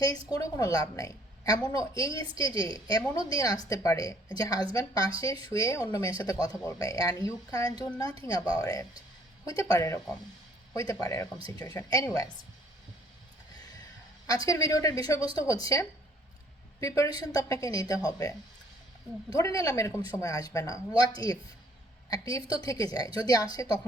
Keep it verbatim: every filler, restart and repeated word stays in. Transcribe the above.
Face করেও কোনো লাভ নাই। এমনও এই স্টেজে এমনও দিন আসতে পারে যে হাজব্যান্ড পাশে শুয়ে অন্য মেয়ের সাথে কথা বলবে and you can do nothing about it. হইতে পারে এরকম, হইতে পারে এরকম সিচুয়েশন। এনিওয়েজ, আজকের ভিডিওটার বিষয়বস্তু হচ্ছে প্রিপারেশন তো আপনাকে নিতে হবে। ধরে নিলাম এরকম সময় আসবে না, what if, একটা ইফ তো থেকে যায়, যদি আসে তখন।